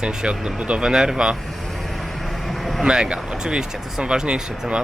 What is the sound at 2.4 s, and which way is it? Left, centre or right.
Vehicle, centre.